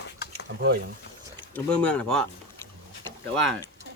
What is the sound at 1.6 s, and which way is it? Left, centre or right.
Speech, centre.